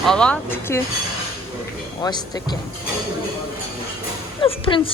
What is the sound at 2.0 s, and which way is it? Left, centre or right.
Speech, centre.